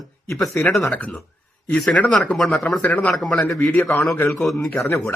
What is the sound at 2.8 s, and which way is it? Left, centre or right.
Speech, left.